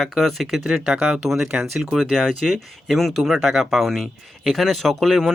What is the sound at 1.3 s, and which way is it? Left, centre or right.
Speech, centre.